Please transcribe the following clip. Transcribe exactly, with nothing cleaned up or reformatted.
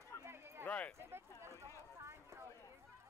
Yeah, yeah, yeah. Right. They've been together the whole time, you know.